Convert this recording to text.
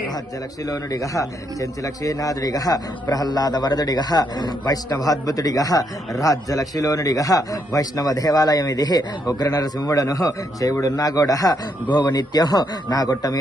రాజ్యలక్ష్మిలోనుడిగా, చెంచులక్ష్మీనాథుడిగా, ప్రహ్లాద వరదుడిగా, వైష్ణవాద్భుతుడిగా, రాజ్యలక్ష్మిలోనుడిగా వైష్ణవ దేవాలయం ఇది. ఉగ్ర నరసింహుడను శైవుడున్నా కూడా గోవు నిత్యం నా గుట్ట.